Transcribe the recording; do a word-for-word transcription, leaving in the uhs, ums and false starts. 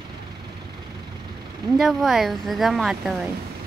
Давай уже, заматывай.